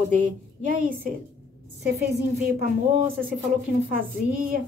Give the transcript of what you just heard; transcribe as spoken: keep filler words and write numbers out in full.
Poder. E aí, você fez envio pra moça, você falou que não fazia.